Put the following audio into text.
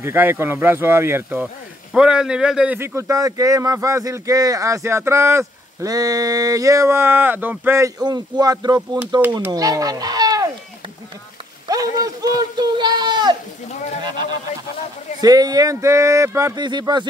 Que cae con los brazos abiertos. Por el nivel de dificultad que es más fácil que hacia atrás, le lleva Don Pey un 4.1. ¡Vamos, Portugal! Siguiente participación.